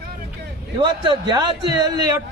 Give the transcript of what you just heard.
ಇವತ್ತು ಜಾತಿಯಲ್ಲಿ.